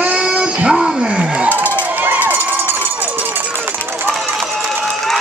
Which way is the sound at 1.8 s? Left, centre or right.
Right.